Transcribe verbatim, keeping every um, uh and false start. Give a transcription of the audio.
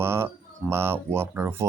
মা ও আপনার।